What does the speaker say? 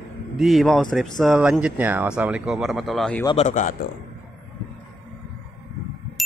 Di Maos Trip selanjutnya. Wassalamualaikum warahmatullahi wabarakatuh.